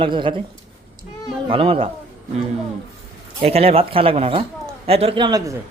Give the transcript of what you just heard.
লাগছে খাতে? ভালো মজা। এই খালি আর ভাত খাওয়া লাগবে না? এই তোর কিরম লাগতেছে?